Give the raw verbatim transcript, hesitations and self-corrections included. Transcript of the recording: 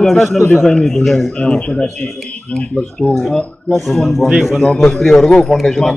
Additional design ಇದೆ. One plus two Plus one. One plus three ವರೆಗೂ foundation.